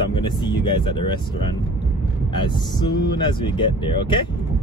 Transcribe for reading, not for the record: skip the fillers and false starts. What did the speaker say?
I'm gonna see you guys at the restaurant as soon as we get there, okay?